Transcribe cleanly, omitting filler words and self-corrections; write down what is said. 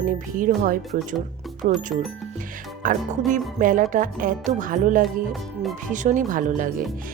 ভিড় হয় প্রচুর প্রচুর। আর খুবই মেলাটা এত ভালো লাগে, ভীষণই ভালো লাগে।